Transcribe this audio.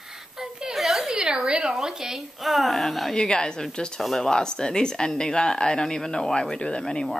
Okay, that wasn't even a riddle. Okay. I don't know. You guys have just totally lost it. These endings, I don't even know why we do them anymore.